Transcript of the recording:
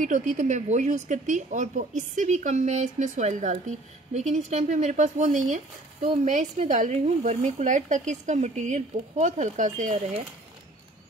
होती तो मैं वो यूज़ करती और वो इससे भी कम मैं इसमें सॉइल डालती, लेकिन इस टाइम पे मेरे पास वो नहीं है, तो मैं इसमें डाल रही हूँ वर्मीकुलाइट ताकि इसका मटेरियल बहुत हल्का से रहे।